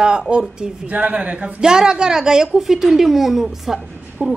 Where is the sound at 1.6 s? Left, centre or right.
Centre.